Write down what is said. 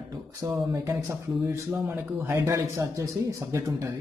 So mechanics of ఫ్లూయిడ్స్లో మనకు hydraulics వచ్చేసి subject ఉంటుంది.